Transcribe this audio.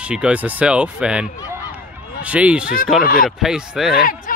She goes herself and geez, she's got a bit of pace there.